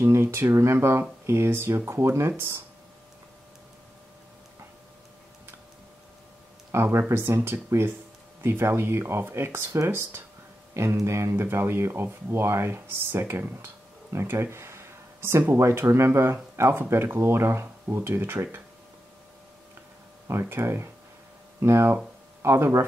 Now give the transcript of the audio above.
You need to remember is your coordinates are represented with the value of x first and then the value of y second. Okay, simple way to remember, alphabetical order will do the trick. Okay, now other